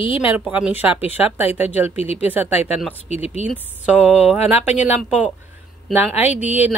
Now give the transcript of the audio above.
Meron po kaming Shopee Shop, Titan Gel Philippines at Titan Max Philippines. So, hanapan nyo lang po ng ID.